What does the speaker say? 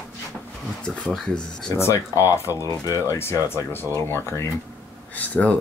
What the fuck is this? It's like off a little bit. Like, see how it's like there's a little more cream? Still.